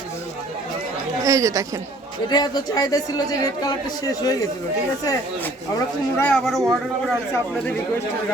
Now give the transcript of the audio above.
এই যে দেখেন। এটা এত চাহিদা ছিল যে রেড কালারটা শেষ হয়ে গেছিল, ঠিক আছে? আমরা পুনরায় আবারও অর্ডার করে আনছি আপনাদের রিকোয়েস্টের।